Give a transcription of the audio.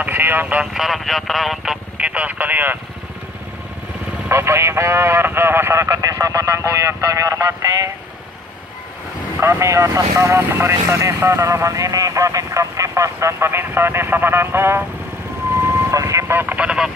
Siang dan salam sejahtera untuk kita sekalian. Bapak Ibu warga masyarakat Desa Mananggu yang kami hormati, kami atas nama pemerintah desa dalam hal ini Babin Kamtibmas dan Babinsa Desa Mananggu menghimbau kepada Bapak